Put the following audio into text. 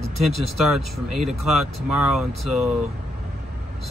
Detention starts from 8 o'clock tomorrow until.